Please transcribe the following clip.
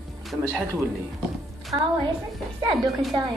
زعما شحال تولي؟ آه يا حساب دوك نتايا.